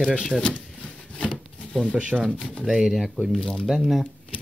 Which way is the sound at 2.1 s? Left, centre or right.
Centre.